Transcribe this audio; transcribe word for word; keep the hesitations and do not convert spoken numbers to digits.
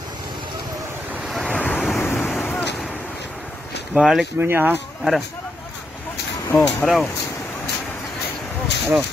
Balik mo niya ha. Ara. Oh, haraw. Haraw.